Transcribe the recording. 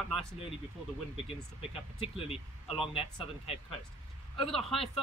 Nice and early before the wind begins to pick up, particularly along that southern Cape coast. Over the Highveld,